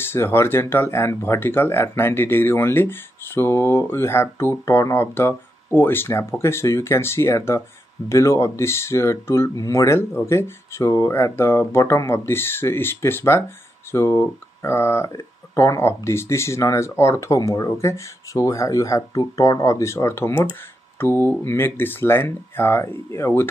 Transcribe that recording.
Horizontal and vertical at 90 degree only. So you have to turn off the OSnap. Okay, so you can see at the below of this tool model. Okay, so at the bottom of this space bar, so turn off this. This is known as ortho mode. Okay, so you have to turn off this ortho mode to make this line with